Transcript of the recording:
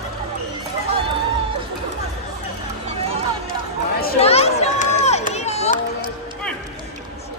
ナイス。いいよ。